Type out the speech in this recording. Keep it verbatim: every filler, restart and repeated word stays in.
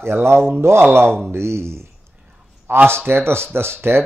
ఎలా ఉందో అలా ఉంది. ఆ status, the status.